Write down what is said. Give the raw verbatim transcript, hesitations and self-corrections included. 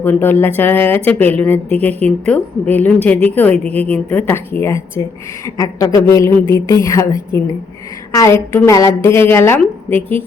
দোলনা চড়া হয়ে গেছে, বেলুনের দিকে কিন্তু, বেলুন যেদিকে ওইদিকে কিন্তু তাকিয়ে আছে, একটাকে বেলুন দিতেই হবে কিনে। আর একটু মেলার দিকে গেলাম, দেখি।